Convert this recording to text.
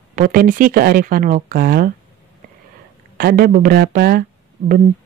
Potensi kearifan lokal ada beberapa bentuk.